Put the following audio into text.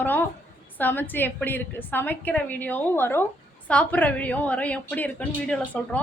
சமைச்சு எப்படி இருக்குது, சமைக்கிற வீடியோவும் வரும், சாப்பிட்ற வீடியோவும் வரும். எப்படி இருக்குன்னு வீடியோவில் சொல்கிறோம்.